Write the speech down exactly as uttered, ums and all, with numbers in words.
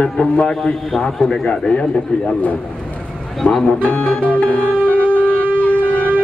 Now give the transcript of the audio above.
Tummaki ko hakkunde gaɗe yande fi Allah Mamadou.